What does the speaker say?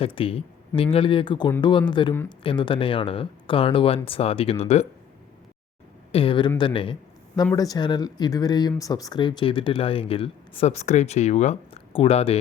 ശക്തി നിങ്ങളിലേക്ക് കൊണ്ടുവന്നു തരും എന്ന് തന്നെയാണ് കാണുവാൻ സാധിക്കുന്നത്. ഏവരും തന്നെ നമ്മുടെ ചാനൽ ഇതുവരെയും സബ്സ്ക്രൈബ് ചെയ്തിട്ടില്ല എങ്കിൽ സബ്സ്ക്രൈബ് ചെയ്യുക. കൂടാതെ.